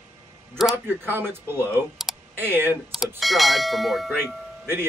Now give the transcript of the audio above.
Drop your comments below and subscribe for more great videos.